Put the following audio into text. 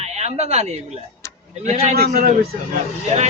আমরা জানি এগুলা। আপনারা বেচছেন।